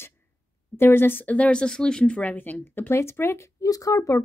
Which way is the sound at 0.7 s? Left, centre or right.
Left.